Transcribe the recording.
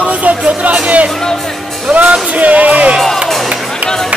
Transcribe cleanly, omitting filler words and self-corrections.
오른손 겨드랑이. 그렇지.